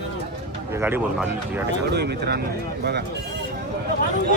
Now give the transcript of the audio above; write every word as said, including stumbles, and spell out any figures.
हे गाडी भरून आली या ठिकाणी. वडू आहे मित्रांनो, बघा.